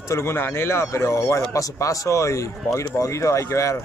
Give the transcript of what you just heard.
Esto es lo que uno anhela, pero bueno, paso a paso y poquito a poquito hay que ver.